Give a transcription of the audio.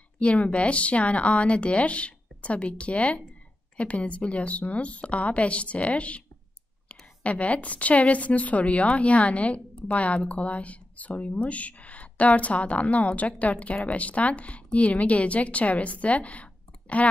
25. Yani A nedir? Tabii ki hepiniz biliyorsunuz A 5'tir. Evet, çevresini soruyor. Yani bayağı bir kolay soruymuş. 4A'dan ne olacak? 4 kere 5'ten 20 gelecek çevresi.